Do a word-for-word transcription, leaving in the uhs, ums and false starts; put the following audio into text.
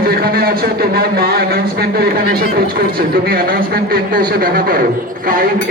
যেখানে আছো, তোমার মা অ্যানাউন্সমেন্টের এখানে এসে খোঁজ করছে। তুমি অ্যানাউন্সমেন্ট টেন্টে এসে দেখা করো। ফাইভ।